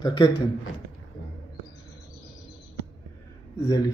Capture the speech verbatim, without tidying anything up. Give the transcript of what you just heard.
את הכתם. זה.